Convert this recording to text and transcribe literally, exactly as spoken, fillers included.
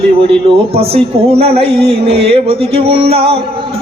ఒడిలో పసికూననై నే ఒదిగి ఉన్నా.